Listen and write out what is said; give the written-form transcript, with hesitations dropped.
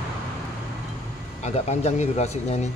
Agak panjang nih durasinya nih.